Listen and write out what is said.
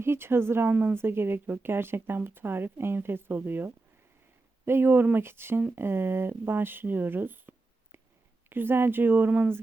Hiç hazır almanıza gerek yok. Gerçekten bu tarif enfes oluyor. Ve yoğurmak için başlıyoruz. Güzelce yoğurmanız